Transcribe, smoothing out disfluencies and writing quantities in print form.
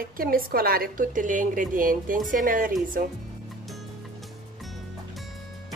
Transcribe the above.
Che mescolare tutti gli ingredienti insieme al riso.